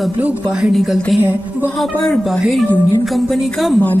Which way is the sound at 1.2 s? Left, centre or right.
Right.